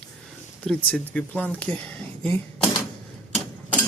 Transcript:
32 планки і.